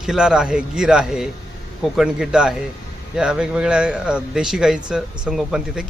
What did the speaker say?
खिलार आहे, गीर आहे, कोकण गिड्डा आहे, या वेगवेगळ्या देशी गाईचं संगोपन तिथे.